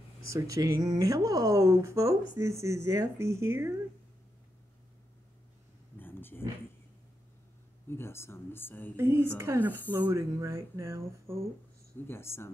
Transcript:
Searching. Hello, folks. This is Effie here. And I'm Jeffy. We got something to say to you And he's folks. kind of floating right now, folks. We got something.